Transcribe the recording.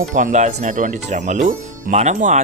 పొందాల్సినటువంటి శ్రమలు, మనము.